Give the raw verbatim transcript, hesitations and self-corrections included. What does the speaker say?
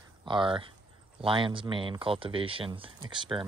Our lion's mane cultivation experiment.